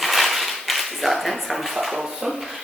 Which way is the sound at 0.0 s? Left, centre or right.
Centre.